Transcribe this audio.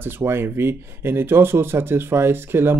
Is y and v, and it also satisfies scalar.